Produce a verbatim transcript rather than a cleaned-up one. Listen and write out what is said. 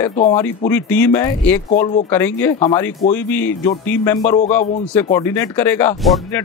तो हमारी पूरी टीम है, एक कॉल वो करेंगे, हमारी कोई भी जो टीम मेंबर होगा वो उनसे कोऑर्डिनेट करेगा, कोऑर्डिनेट।